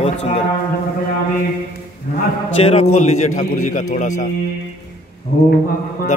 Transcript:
बहुत सुंदर। चेहरा खोल लीजिए ठाकुर जी का थोड़ा सा।